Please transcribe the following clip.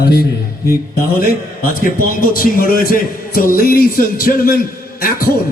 ঠিক। তাহলে আজকে পঙ্কজ সিংহ রয়েছে। তো ladies and gentleman, এখন।